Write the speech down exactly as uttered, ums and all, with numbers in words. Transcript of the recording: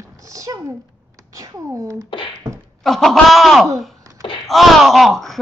Choo, choo. Oh! Oh, oh.